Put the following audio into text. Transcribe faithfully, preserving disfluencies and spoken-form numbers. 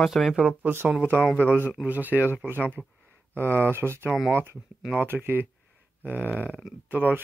Mas também pela posição do botão, pela luz, luz acesa, por exemplo. Uh, se você tem uma moto, nota que uh, toda hora que